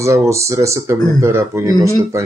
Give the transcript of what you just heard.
Wiązało z resetem routera, ponieważ te